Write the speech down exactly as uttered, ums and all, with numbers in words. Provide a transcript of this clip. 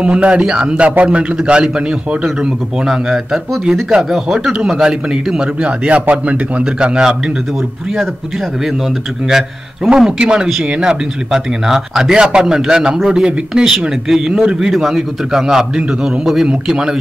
முன்னாடி அந்த அபார்ட்மெண்ட்ல இருந்து காலி பண்ணி ஹோட்டல் ரூமுக்கு போனாங்க. தற்போது எதுக்காக ஹோட்டல் ரூமை காலி பண்ணிக்கிட்டு மறுபடியும் அதே அபார்ட்மெண்ட்டுக்கு வந்திருக்காங்க அப்படின்றது ஒரு புரியாத புதிராகவே இருந்து வந்துட்டு இருக்குங்க. ரொம்ப முக்கியமான விஷயம் என்ன அப்படின்னு சொல்லி பாத்தீங்கன்னா, அதே அபார்ட்மெண்ட்ல நம்மளுடைய விக்னேஷ் சிவனுக்கு இன்னொரு வீடு வாங்கி கொடுத்துருக்காங்க அப்படின்றதும் ரொம்பவே முக்கியமான விஷயம்.